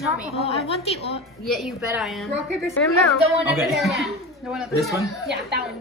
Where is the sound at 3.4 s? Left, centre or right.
Centre.